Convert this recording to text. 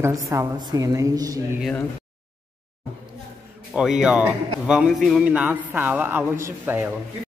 A sala sem energia. Oi, ó. Vamos iluminar a sala à luz de vela.